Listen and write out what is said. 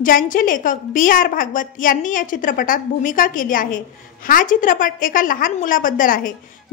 ज्यांचे लेखक BR Bhagwat यांनी या चित्रपटात भूमिका केली आहे. हा चित्रपट एका लहान मुलाबद्दल आहे.